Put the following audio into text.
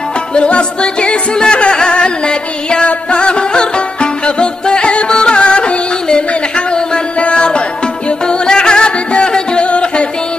من وسط جسمها النقي الطاهر حفظت إبراهيم من حوم النار، يقول عبده جرح في.